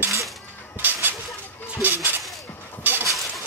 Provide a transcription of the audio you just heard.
2.